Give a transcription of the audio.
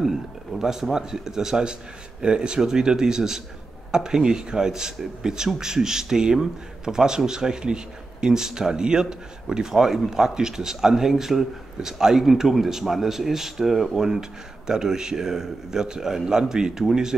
Und was der Mann, das heißt, es wird wieder dieses Abhängigkeitsbezugssystem verfassungsrechtlich installiert, wo die Frau eben praktisch das Anhängsel, das Eigentum des Mannes ist, und dadurch wird ein Land wie Tunesien